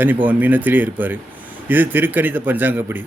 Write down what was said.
சனி பகவான் மீனத்திலே இருப்பார். இது திருக்கணித பஞ்சாங்கப்படி.